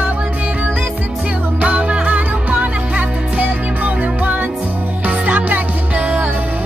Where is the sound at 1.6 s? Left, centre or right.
Right.